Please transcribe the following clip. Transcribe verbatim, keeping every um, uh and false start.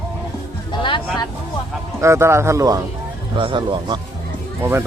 ตลาดสัตว์ เออตลาดท่าหลวง ตลาดท่าหลวงเนาะบ่แม่น.